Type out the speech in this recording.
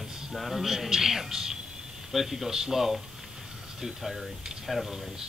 It's not a race. Dance. But if you go slow, it's too tiring. It's kind of a race.